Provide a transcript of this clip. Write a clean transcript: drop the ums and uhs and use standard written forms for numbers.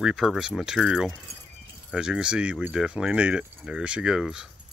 Repurposed material. As you can see, we definitely need it. There she goes.